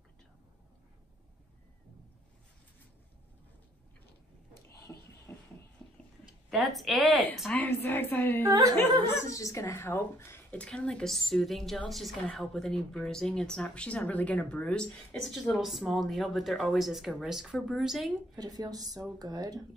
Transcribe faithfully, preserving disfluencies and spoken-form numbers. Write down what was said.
That's it. I am so excited. This is just gonna help. It's kind of like a soothing gel. It's just gonna help with any bruising. It's not, she's not really gonna bruise. It's such a little small needle, but there always is a risk for bruising. But it feels so good.